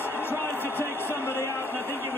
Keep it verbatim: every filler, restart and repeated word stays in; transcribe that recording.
Tried to take somebody out, and I think it